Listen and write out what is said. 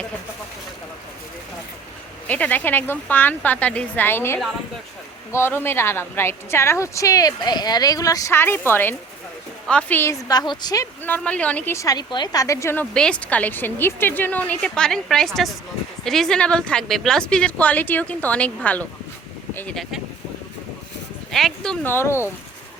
এটা দেখেন, একদম পান পাতা ডিজাইনের, গরমের আরাম, রাইট। যারা হচ্ছে রেগুলার শাড়ি পরেন অফিস বা হচ্ছে নর্মালি অনেকেই শাড়ি পরে, তাদের জন্য বেস্ট কালেকশন। গিফটের জন্য নিতে পারেন, প্রাইসটা রিজনেবল থাকবে। ব্লাউজ পিসের কোয়ালিটিও কিন্তু অনেক ভালো। এই যে দেখেন, একদম নরম।